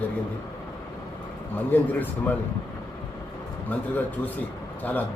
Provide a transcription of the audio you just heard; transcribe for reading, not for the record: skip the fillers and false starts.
జరిగింది. మన్యం ధీరుడు సినిమాని మంత్రిగా చూసి చాలా.